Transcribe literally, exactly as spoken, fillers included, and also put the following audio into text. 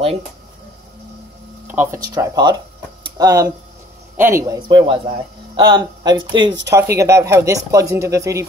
Off its tripod. Um, anyways, where was I? Um, I was, I was talking about how this plugs into the three D